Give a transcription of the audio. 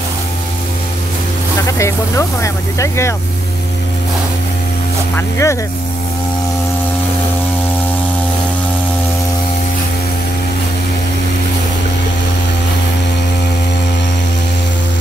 Là cái thuyền bơm nước con này mà chữa cháy ghê không? Mạnh ghê thiệt.